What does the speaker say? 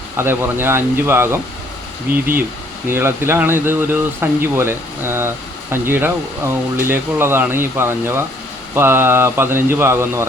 അതേ പറഞ്ഞ 5 ഭാഗം വീതിയും നീളത്തിലാണ് ഇത് ഒരു സഞ്ചി പോലെ. സഞ്ചിയുടെ ഉള്ളിലേക്കുള്ളതാണ് ഈ പറഞ്ഞ 15 ഭാഗം എന്ന് പറയുന്നത്.